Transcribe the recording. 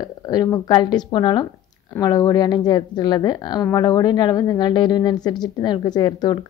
ഒരു 3/4 ടീസ്പൂണോളം മുളക് പൊടിയാണ് ചേർത്തിട്ടുള്ളത്. മുളക് പൊടീന്റെ അളവ് നിങ്ങളുടെ എരിവിനനുസരിച്ചിട്ട് നിങ്ങൾക്ക് ചേർത്ത് കൊടുക്കാം.